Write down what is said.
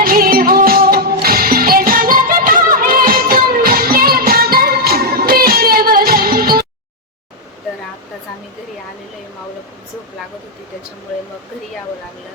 हो, ऐसा लगता है तुम के बादल मेरे बदन को. तर आत्ताच आम्ही घरी आलेलो आहे. माऊला खूप झोप लागत होती, त्याच्यामुळे मग घरी यावं लागलं.